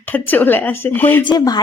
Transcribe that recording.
চলে আসে। ওই যে।